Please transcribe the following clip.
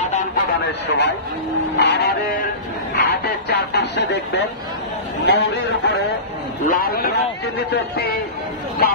আদান প্রদানের সময় আমাদের হাটের চারপাশে দেখবেন মৌরির উপরে লাল চিহ্নিত একটি।